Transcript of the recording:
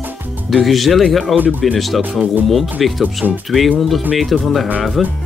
De gezellige oude binnenstad van Roermond ligt op zo'n 200 meter van de haven.